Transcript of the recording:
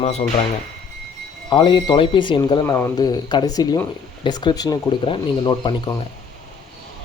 சொல்கிறாங்க. ஆலய தொலைபேசி எண்களை நான் வந்து கடைசிலையும் டெஸ்கிரிப்ஷன்லையும் கொடுக்குறேன், நீங்கள் நோட் பண்ணிக்கோங்க.